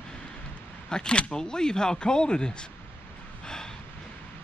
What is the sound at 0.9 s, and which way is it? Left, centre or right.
Speech, centre.